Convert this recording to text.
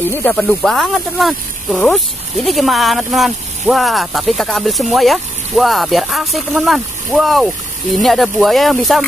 Ini udah penuh banget teman-teman. Terus ini gimana teman-teman? Wah, tapi kakak ambil semua ya. Wah, biar asik teman-teman. Wow, ini ada buaya yang bisa